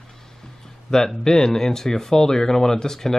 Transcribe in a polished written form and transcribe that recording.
that bin into your folder, you're going to want to disconnect